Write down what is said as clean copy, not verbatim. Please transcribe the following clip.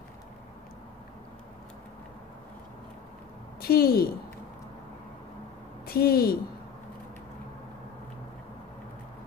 T, T.